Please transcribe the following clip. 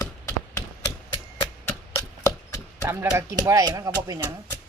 ตำแล้วก็กินบ่ได้มันก็บ่เป็นหยัง